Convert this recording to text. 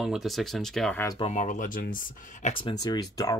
Along with the 6-inch scale Hasbro Marvel Legends X-Men series Darwin.